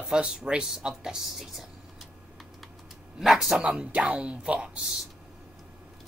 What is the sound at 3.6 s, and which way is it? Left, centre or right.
Speech, right.